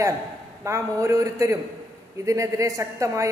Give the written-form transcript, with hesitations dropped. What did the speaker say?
നാം ഓരോരുത്തരും ഇതിനെതിരെ ശക്തമായ.